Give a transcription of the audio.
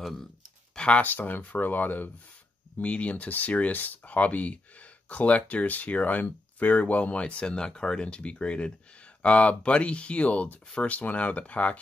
pastime for a lot of medium to serious hobby collectors here. I very well might send that card in to be graded. Buddy Hield, first one out of the pack.